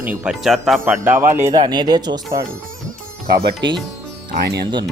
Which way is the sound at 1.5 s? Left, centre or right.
Right.